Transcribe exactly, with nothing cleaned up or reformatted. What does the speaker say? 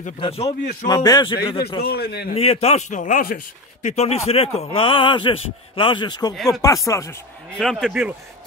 Da dobiješ ovo, Ma beži, bre, da da ideš prođeš. dole, Nenad. Nije tačno, lažeš. Ti to nisi rekao. Lažeš, lažeš, ko, ko pas lažeš. Sram te bilo.